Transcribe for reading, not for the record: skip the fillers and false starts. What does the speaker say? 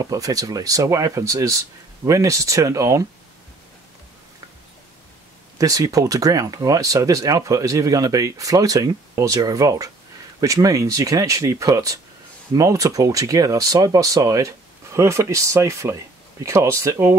Output effectively. So what happens is when this is turned on, this will be pulled to ground, right? So this output is either going to be floating or 0 volt, which means you can actually put multiple together side by side perfectly safely because they're all